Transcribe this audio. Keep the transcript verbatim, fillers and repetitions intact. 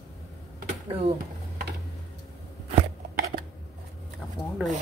Đường, một muỗng đường.